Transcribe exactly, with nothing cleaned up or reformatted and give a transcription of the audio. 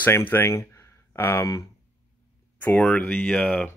Same thing um, for the uh,